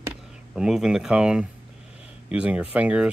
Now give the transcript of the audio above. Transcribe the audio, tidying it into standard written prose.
Removing the cone using your fingers.